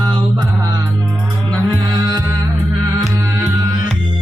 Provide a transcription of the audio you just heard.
วบ้านนา